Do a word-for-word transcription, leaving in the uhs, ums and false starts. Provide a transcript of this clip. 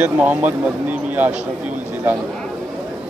Mohammad Madani Miyan Ashrafi ul Jilani.